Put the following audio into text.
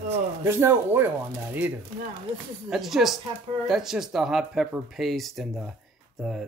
There's no oil on that either. No, this is the hot pepper. That's just the hot pepper paste and the